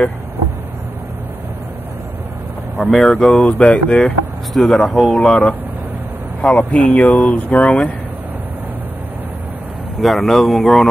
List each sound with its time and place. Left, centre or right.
2.8 s speech: centre
4.6 s speech: centre; by 7.9 s left
10.0 s speech: centre